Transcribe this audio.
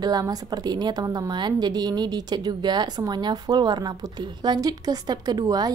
Lama seperti ini ya teman-teman. Jadi ini dicat juga semuanya full warna putih. Lanjut ke step kedua,